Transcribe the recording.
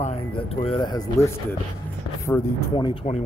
Find that Toyota has listed for the 2021.